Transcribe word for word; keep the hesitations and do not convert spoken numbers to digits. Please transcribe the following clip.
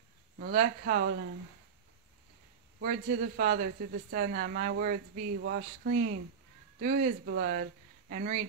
Melech Haolam. Word to the Father through the Son, that my words be washed clean through his blood and reach.